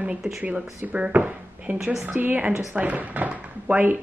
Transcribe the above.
Make the tree look super Pinteresty and just like white.